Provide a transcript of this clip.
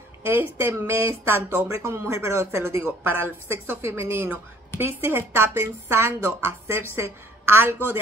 Este mes, tanto hombre como mujer, pero se lo digo, para el sexo femenino, Piscis está pensando hacerse algo de